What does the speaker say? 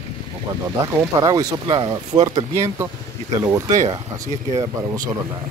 Como cuando andas con un paraguas y sopla fuerte el viento y te lo voltea, así es que queda para un solo lado.